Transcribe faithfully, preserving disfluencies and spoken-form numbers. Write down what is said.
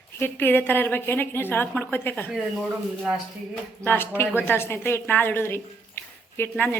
ಹಿಟ್ಟು ಇದೇ ಥರ ಇರ್ಬೇಕು. ಏನಕ್ಕೆ ನೀವು ಸಳಕ್ ಮಾಡ್ಕೋತೇಕ? ಇದು ನೋಡು ಲಾಸ್ಟಿಗೆ. ಲಾಸ್ಟಿಗೆ ಗೊತ್ತಾ ಸ್ನೇಹಿತರೆ, ಹಿಟ್ಟು ನಾದ್ ಹಿಡಿದ್ರಿ, ಹಿಟ್ಟು ನಾನು.